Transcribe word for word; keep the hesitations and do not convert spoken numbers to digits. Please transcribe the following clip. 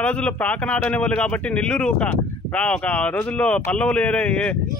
రోజుల్లో ప్రాకనాడు అనేవాళ్ళు కాబట్టి నెల్లూరు ఒక ఒక రోజుల్లో పల్లవులు ఏ.